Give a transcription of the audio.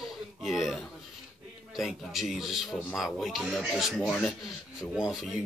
Yeah. Thank you, Jesus, for my waking up this morning. If it weren't for you,